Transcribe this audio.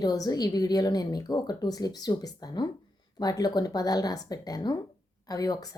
ఈరోజు ఈ వీడియోలో నేను మీకు ఒక 2 స్లిప్స్ చూపిస్తాను. వాటిలో కొన్ని పదాలు రాసి పెట్టాను, అవి ఒకసారి.